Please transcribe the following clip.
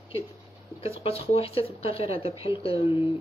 كتبقى تخوى حتى تبقى غير هذا بحال.